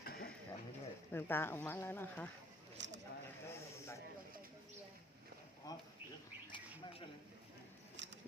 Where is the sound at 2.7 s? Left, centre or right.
Right.